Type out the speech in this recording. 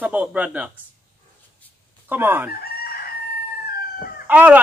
About Bradnocks. Come on. All right.